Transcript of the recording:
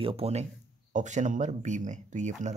Upon A, option number B में। तो ये अपना।